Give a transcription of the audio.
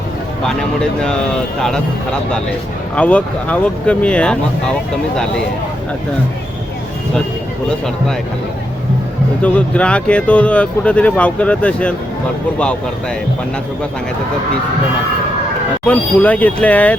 पाण्यामुळे झाडं खराब झाले. आवक कमी आहे. आवक कमी झाली आहे. फुलं सडत आहे खाली. जो ग्राहक आहे तो कुठेतरी भाव करत असेल. भरपूर भाव करताय. 50 रुपये सांगायचं तर 30 रुपये मागताय. पण फुलं घेतले आहेत.